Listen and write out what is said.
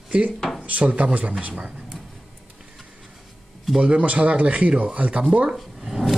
Y soltamos la misma. Volvemos a darle giro al tambor.